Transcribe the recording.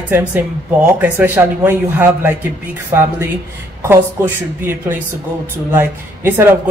Items in bulk, especially when you have like a big family. Costco should be a place to go to. Like, instead of